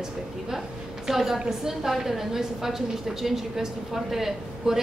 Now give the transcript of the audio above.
Respective, sau dacă sunt altele noi, să facem niște change request-uri foarte corecte.